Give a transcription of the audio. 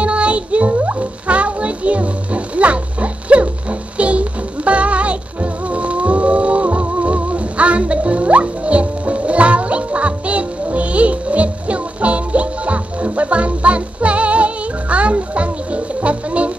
I do? How would you like to be my crew? On the good ship, lollipop, it's we trip to a candy shop where bonbons play on the sunny beach of peppermint.